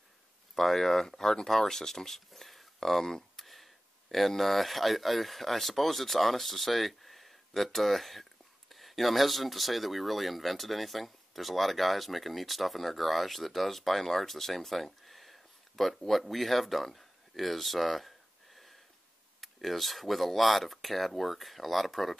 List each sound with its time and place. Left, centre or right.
0.6 s speech: centre
3.3 s a sound: centre
4.4 s speech: centre